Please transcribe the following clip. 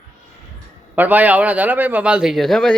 પણ ભાઈ આવડા ચાલે ભાઈ, બબાલ થઈ જશે પછી.